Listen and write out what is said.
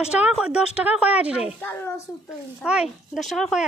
10 টাকার কয় আটি রে? ওই, 10 টাকার কয়?